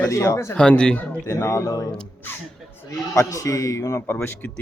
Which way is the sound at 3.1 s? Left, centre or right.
Left.